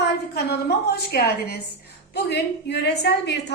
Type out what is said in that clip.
Tarifi kanalıma hoş geldiniz. Bugün yöresel bir